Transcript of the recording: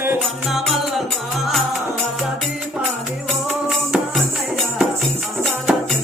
అన్న మల్లన్న. దీపాని ఓ.